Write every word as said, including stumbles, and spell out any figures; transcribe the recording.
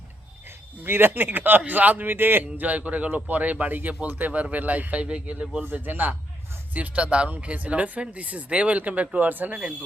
বিরিয়ানি খাওয়ার স্বাদ মিটে এনজয় করে গেল। পরে বাড়ি গিয়ে বলতে পারবে, লাইফ ফাইভে গেলে বলবে যে না, চিপসটা দারুণ খেয়েছিলাম। Friend, this is Dey, welcome back to our channel.